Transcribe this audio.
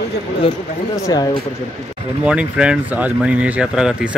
उधर से आए ऊपर चढ़ के। Good morning friends, आज मणिमहेश यात्रा का तीसरा।